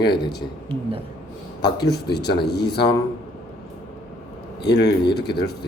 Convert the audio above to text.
해야 되지. 네. 바뀔 수도 있잖아. 2, 3, 1 이렇게 될 수도.